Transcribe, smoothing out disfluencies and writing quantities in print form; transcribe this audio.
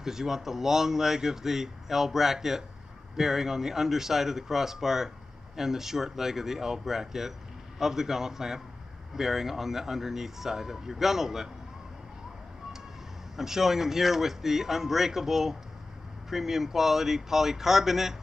Because you want the long leg of the L bracket bearing on the underside of the crossbar and the short leg of the L bracket of the gunnel clamp bearing on the underneath side of your gunnel lip. I'm showing them here with the unbreakable premium quality polycarbonate.